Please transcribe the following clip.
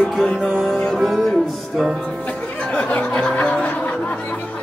Another start.